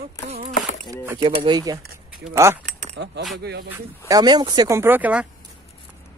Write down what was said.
Aqui o bagulho aqui, ó. Ó. Ó o bagulho, ó o bagulho. É o mesmo que você comprou aquele lá?